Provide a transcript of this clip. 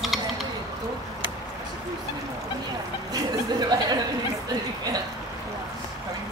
Tot.